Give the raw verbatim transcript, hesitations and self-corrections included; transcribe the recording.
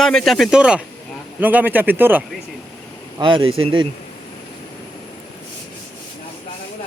Gamit yung pintura? Anong gamit yung pintura? Resin. Ah, resin din.